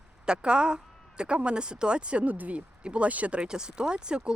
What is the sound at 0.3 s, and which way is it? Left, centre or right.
A woman's voice, centre.